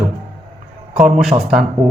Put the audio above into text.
কর্মসংস্থান ও।